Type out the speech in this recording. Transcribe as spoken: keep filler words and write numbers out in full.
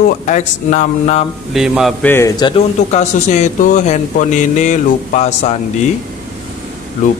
X enam enam lima B. Jadi untuk kasusnya itu handphone ini lupa sandi, lupa.